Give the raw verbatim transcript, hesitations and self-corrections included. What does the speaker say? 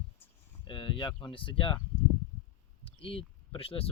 е, як вони сидять. І прийшли.